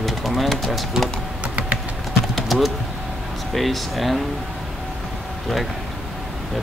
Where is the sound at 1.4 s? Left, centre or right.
Right.